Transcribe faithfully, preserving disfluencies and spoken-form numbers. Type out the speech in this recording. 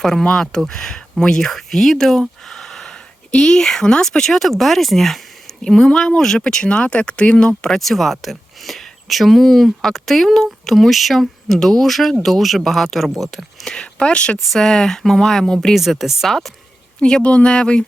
Формату моїх відео. І у нас початок березня, і ми маємо вже починати активно працювати. Чому активно? Тому що дуже-дуже багато роботи. Перше, це ми маємо обрізати сад яблуневий.